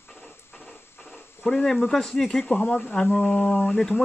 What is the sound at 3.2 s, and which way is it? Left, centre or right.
Speech, left.